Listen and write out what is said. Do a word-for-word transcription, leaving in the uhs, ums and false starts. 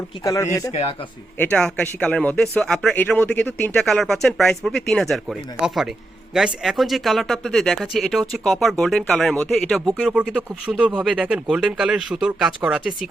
কি কালার এটা? আকাশি। এটা আকাশি কালারের মধ্যে। সো আপনারা এটার মধ্যে কিন্তু তিনটা কালার পাচ্ছেন, প্রাইস পড়বে তিন হাজার করে অফারে। গাইস, এখন যে কালারটা আপনাদের দেখাচ্ছি এটা হচ্ছে কপার গোল্ডেন কালারের মধ্যে। এটা বুকের উপর কিন্তু খুব সুন্দরভাবে দেখেন গোল্ডেন কালারের সুতোর কাজ করা আছে।